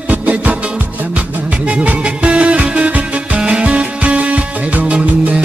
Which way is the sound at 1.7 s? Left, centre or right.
Right.